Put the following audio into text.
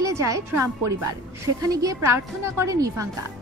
যায় ট্রাম্প পরিবার। সেখানে গিয়ে প্রার্থনা করেন ইভাঙ্কা।